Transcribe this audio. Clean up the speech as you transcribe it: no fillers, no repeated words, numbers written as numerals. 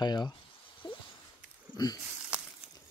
Os.